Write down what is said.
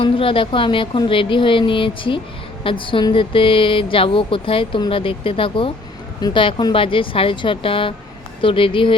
বন্ধুরা দেখো, আমি এখন রেডি হয়ে নিয়েছি। আজ সন্ধ্যেতে যাব কোথায় তোমরা দেখতে থাকো। তো এখন বাজে 6:30। তো রেডি হয়ে।